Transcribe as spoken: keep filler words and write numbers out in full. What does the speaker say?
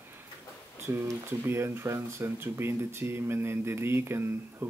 to to be here in France and to be in the team and in the league, and.